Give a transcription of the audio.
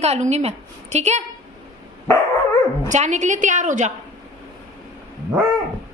निकालूंगी मैं, ठीक है? जाने के लिए तैयार हो जा।